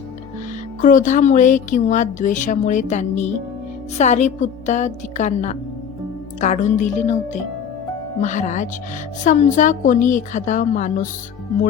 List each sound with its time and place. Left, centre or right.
0.8 s speech: centre
8.2 s a woman's voice: centre